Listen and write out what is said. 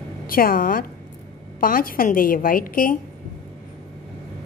4, 5 फंदे ये वाइट के।